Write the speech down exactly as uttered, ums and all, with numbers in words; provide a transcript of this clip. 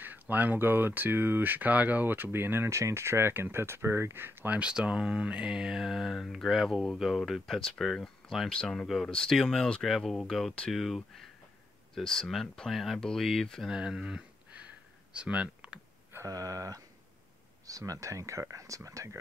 Lime will go to Chicago, which will be an interchange track in Pittsburgh. Limestone and gravel will go to Pittsburgh. Limestone will go to steel mills. Gravel will go to the cement plant, I believe, and then cement, uh, cement tank car, cement tank.